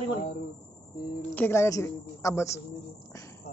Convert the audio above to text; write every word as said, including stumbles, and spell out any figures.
Cake లాగేసి అబ్బచ్చు.